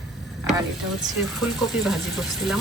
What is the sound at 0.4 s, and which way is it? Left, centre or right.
Speech, centre.